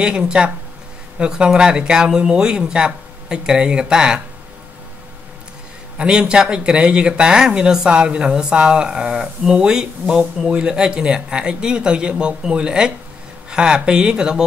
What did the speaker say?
ខ្ញុំចាប់នៅក្នុងរ៉ាឌីកាល់មួយមួយខ្ញុំចាប់ x ការ៉េជាកតាអានេះខ្ញុំចាប់ x ការ៉េជាកតាវានៅសល់វាត្រូវនៅសល់1បូក1លើ x នេះអា x នេះវាទៅជាបូក1លើ x ហើយអា2នេះវាទៅបូក។